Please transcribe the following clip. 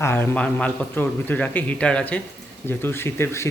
আর মালপত্র ওর ভিতরে রাখে, হিটার আছে, যেহেতু শীত।